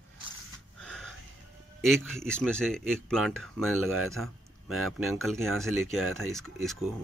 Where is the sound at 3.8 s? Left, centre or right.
Right.